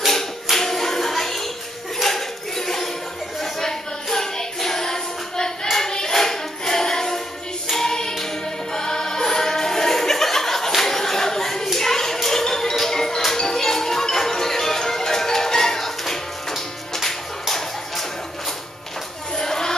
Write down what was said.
Regretfully they tell us, but firmly they compel us to say goodbye.